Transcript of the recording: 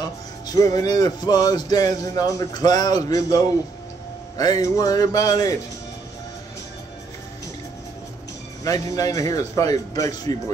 Swimming in the floods, dancing on the clouds below. I ain't worried about it. 1990 here is probably Backstreet Boys.